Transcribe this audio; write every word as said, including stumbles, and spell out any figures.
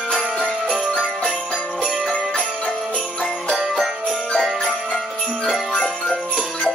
(no speech)